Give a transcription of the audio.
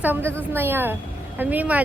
समजतच नाही. आणि मी.